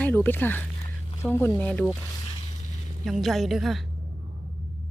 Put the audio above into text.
ให้รู้พิษค่ะ สองคนแม่ลูก ยังใหญ่เลยค่ะ